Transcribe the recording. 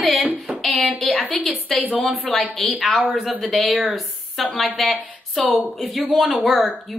In, and I think it stays on for like 8 hours of the day or something like that. So if you're going to work, you